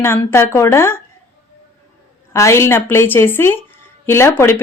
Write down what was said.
అంతా కూడా ఆయిల్ని అప్లై చేసి ఇలా పొడి.